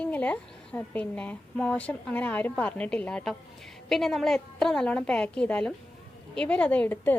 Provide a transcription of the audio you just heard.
പിന്നെ മോശം അങ്ങനെ ആരും പറഞ്ഞിട്ടില്ല കേട്ടോ. പിന്നെ നമ്മൾ എത്ര നല്ലോണം പാക്ക് ചെയ്താലും ഇവരത് എടുത്ത്.